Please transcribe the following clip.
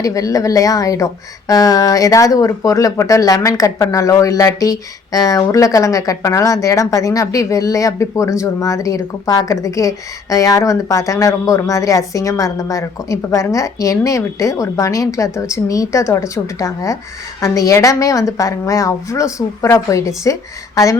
வெள்ளை வெள்ளையாக ஆகிடும். ஏதாவது ஒரு பொருளை போட்டால் லெமன் கட் பண்ணாலோ இல்லாட்டி உருளைக்கிழங்கை கட் பண்ணாலும் அந்த இடம் பார்த்திங்கன்னா அப்படியே வெள்ளையாக அப்படியே பொரிஞ்ச ஒரு மாதிரி இருக்கும். பார்க்குறதுக்கே யாரும் வந்து பார்த்தாங்கன்னா ரொம்ப ஒரு மாதிரி அசிங்கமாக இருந்த மாதிரி இருக்கும். இப்போ பாருங்கள், எண்ணெயை விட்டு ஒரு பனியன் கிளாத்தை வச்சு நீட்டாக தொடச்சி விட்டுட்டாங்க. அந்த இடமே வந்து பாருங்களேன் அவ்வளோ சூப்பராக போயிடுச்சு. அதே.